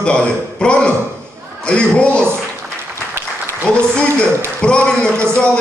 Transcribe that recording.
Правильно? А і голос. Голосуйте, правильно казали.